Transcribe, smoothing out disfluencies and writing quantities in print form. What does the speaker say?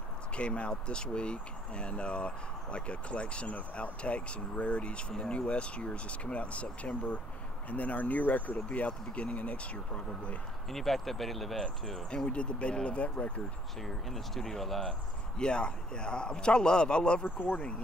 Came out this week, and like a collection of outtakes and rarities from the New West years is coming out in September. And then our new record will be out the beginning of next year probably. And you backed up Bettye LaVette too. And we did the Bettye LaVette record. So you're in the studio a lot. Yeah, which I love. I love recording.